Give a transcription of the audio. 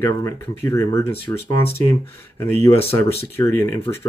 Government Computer Emergency Response Team and the U.S. Cybersecurity and Infrastructure.